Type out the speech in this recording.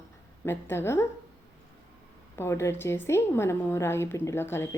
మెత్తగా పౌడర్ చేసి మనము రాగి పిండిలో కలిపి.